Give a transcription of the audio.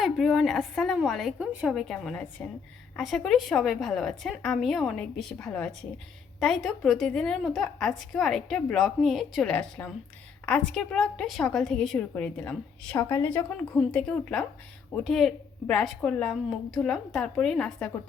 Everyone, আসসালামু আলাইকুম। সবাই কেমন আছেন? আশা করি সবাই ভালো আছেন। আমিও অনেক বেশি ভালো আছি। তাই তো প্রতিদিনের মতো আজকেও আরেকটা ব্লগ নিয়ে চলে আসলাম। আজকের ব্লগটা সকাল থেকে শুরু করে দিলাম। সকালে যখন ঘুম থেকে উঠলাম, উঠে ব্রাশ করলাম, মুখ ধুলাম, তারপরে নাস্তা করতে।